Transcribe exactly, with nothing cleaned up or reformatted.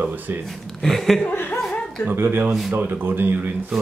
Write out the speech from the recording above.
I would say. No, because the other one dog with the golden urine. So.